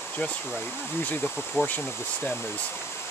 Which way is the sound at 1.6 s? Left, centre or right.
Left.